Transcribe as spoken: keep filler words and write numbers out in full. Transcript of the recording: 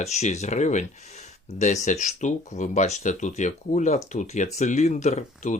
шість гривень, десять штук. Ви бачите, тут є куля, тут є циліндр, тут.